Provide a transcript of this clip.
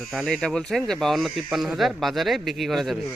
তাহলে এটা বলছেন যে 52-53 হাজার বাজারে বিক্রি করা যাবে।